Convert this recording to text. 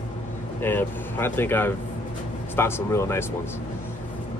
And I think I've stocked some real nice ones.